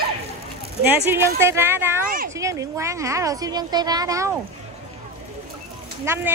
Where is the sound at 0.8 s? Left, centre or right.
Centre.